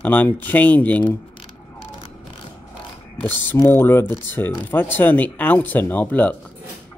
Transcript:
And I'm changing the smaller of the two. If I turn the outer knob, look.